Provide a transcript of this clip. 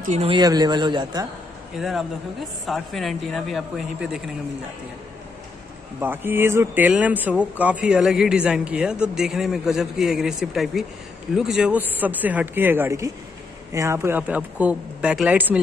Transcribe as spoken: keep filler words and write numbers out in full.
तीनों ही अवेलेबल हो जाता है। इधर आप देखोगे shark fin antenna भी आपको यहीं पे देखने को मिल जाती है। बाकी ये जो टेल लैम्प्स है वो काफ़ी अलग ही डिज़ाइन की है, तो देखने में गजब की एग्रेसिव टाइप की लुक जो है वो सबसे हटके है गाड़ी की। यहाँ पे आप, आपको बैकलाइट्स मिल।